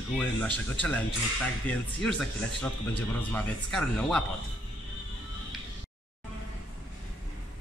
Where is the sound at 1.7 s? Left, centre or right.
Centre.